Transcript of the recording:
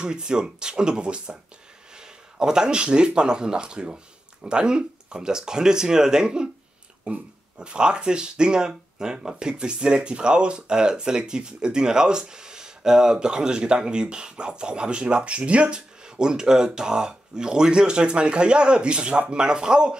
Intuition, das Unterbewusstsein. Aber dann schläft man noch eine Nacht drüber und dann kommt das konditionierte Denken und man fragt sich Dinge, ne, man pickt sich selektiv Dinge raus. Da kommen solche Gedanken wie, pff, warum habe ich denn überhaupt studiert? Und da ruiniere ich doch jetzt meine Karriere, wie ist das überhaupt mit meiner Frau?